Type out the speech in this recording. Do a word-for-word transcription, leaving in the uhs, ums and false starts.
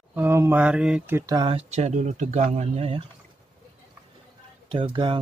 Oh, mari kita cek dulu tegangannya ya. Tegang.